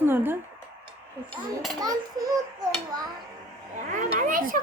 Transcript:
Orada? Ben mutluyum var. Ben de çok.